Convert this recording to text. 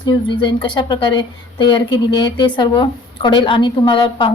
Sleeves design कशा प्रकारे तयार केलेली आहे ते सर्व कळेल आणि तुम्हाला पाहू.